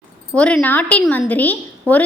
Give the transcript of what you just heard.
ஒரு நாட்டின் மந்திரி ஒரு.